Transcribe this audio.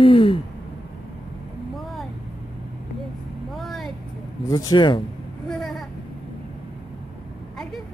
Mud. It's mud. Зачем? I just.